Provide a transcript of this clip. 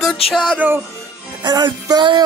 The channel, and I failed.